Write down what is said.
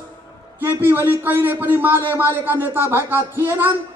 KP ओली कहिले पनि माले एमालेका नेता भएका थिएनन्।